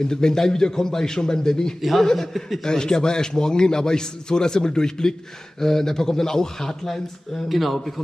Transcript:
Wenn dein Video kommt, war ich schon beim Danny. Ja, ich gehe aber erst morgen hin, aber ich, so, dass ihr mal durchblickt. Da bekommt dann auch Hardlines. Genau, bekommt.